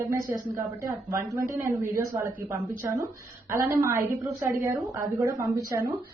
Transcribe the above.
Recognise చేస్తుంది కాబట్టి 120 నేను వీడియోస్ వాళ్ళకి పంపించాను. అలానే మా ఐడి ప్రూఫ్స్ అడిగారు, అవి కూడా పంపించాను.